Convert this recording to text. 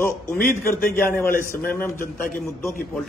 तो उम्मीद करते हैं कि आने वाले समय में हम जनता के मुद्दों की पॉलिटिक्स।